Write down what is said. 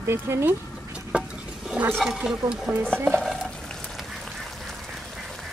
দেখে নিই মাছটা কীরকম হয়েছে।